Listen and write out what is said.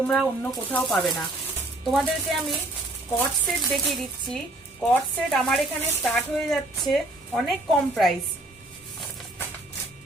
তোমরা অন্য কোথাও পাবে না। তোমাদেরকে আমি কট সেট দেখিয়ে দিচ্ছি। কট সেট আমার এখানে স্টার্ট হয়ে যাচ্ছে অনেক কম প্রাইস।